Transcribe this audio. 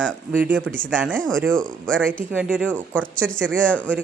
Video പിടിച്ചതാണ്. ഒരു വെറൈറ്റിക്ക് വേണ്ടി ഒരു കുറച്ചൊരു ചെറിയ ഒരു.